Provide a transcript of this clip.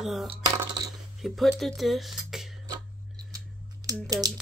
That. You put the disc and then.